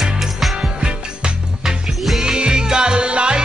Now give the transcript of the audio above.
Legalize.